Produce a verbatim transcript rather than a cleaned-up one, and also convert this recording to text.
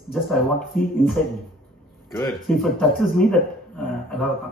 Just I want to feel inside me. Good. So if it touches me, that uh, I have a.